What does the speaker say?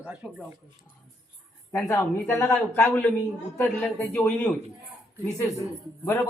अशोक गावकर. त्यांचा मी त्यांना काय काय बोललो, मी उत्तर दिलं. त्यांची वहिनी होती, मिसेस, बरोबर.